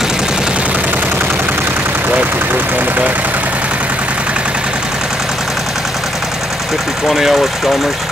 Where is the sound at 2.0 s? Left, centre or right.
Right.